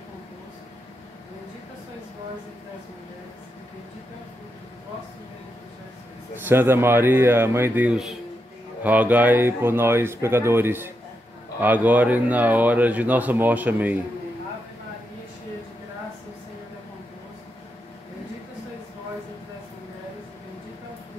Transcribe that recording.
Convosco. Bendita sois vós entre as mulheres, e bendito é o fruto do vosso ventre, Jesus. Santa Maria, Mãe de Deus, rogai por nós, pecadores, agora e na hora de nossa morte. Amém. Ave Maria, cheia de graça, o Senhor é convosco. Bendita sois vós entre as mulheres, e bendito é o fruto